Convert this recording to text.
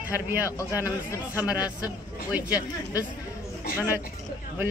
Tarbiya olganimizni samarasi bo'yicha biz mana.